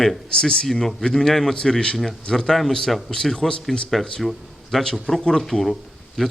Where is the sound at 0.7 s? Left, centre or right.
Centre.